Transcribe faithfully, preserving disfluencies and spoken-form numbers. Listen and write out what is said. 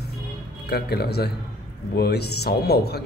Các cái loại dây với sáu màu khác.